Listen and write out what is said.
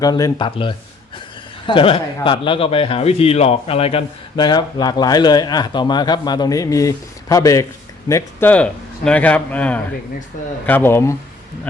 ก็เล่นตัดเลย ใช่ไหม ใช่ครับ ตัดแล้วก็ไปหาวิธีหลอกอะไรกันนะครับ หลากหลายเลยอ่ะต่อมาครับมาตรงนี้มีผ้าเบรก Nexter นะครับ เบรก Nexter ครับผม